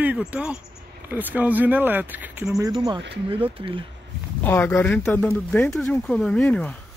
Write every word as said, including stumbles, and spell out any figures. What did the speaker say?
E tal. Parece que é uma usina elétrica aqui no meio do mato, no meio da trilha. Ó, agora a gente tá andando dentro de um condomínio, ó.